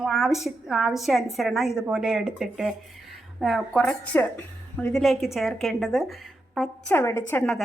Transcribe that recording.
ആവശ്യാനുസരണം ഇതുപോലെ എടുത്തിട്ട് കുറച്ച് ഇതിലേക്ക് ചേർക്കേണ്ടത് പച്ച വെളിച്ചെണ്ണ.